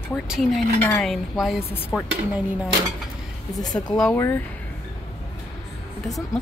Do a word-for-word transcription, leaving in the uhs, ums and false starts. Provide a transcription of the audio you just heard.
fourteen ninety-nine. Why is this fourteen ninety-nine? Is this a glower? It doesn't look